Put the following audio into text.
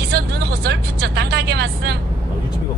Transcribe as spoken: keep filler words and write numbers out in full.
이서 눈 호솔 붙였단 가게 말씀. 우리 집이가.